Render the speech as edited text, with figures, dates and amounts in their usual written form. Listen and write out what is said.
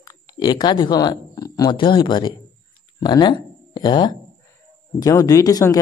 ଏକାଧିକ ମଧ୍ୟ ହୋଇପାରେ। ମାନେ ଏହା ଯେଉଁ ଦୁଇଟି ସଂଖ୍ୟା।